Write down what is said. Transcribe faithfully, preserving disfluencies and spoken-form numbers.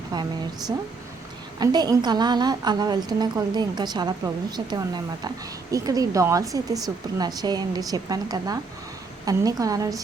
Five minutes. అంటే ఇంకా అలా అలా అలా వెళ్తున్న కొలది ఇంకా చాలా ప్రోగ్రామ్స్ అయితే ఉన్నాయన్నమాట. ఇక్కడ ఈ డాల్స్ అయితే సూపర్ నచ్చాయండి. చెప్పాను కదా, అన్నీ కొనాలంటే.